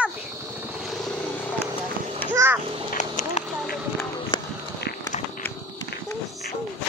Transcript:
Stop.